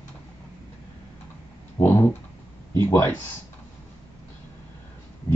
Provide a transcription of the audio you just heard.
Como iguais.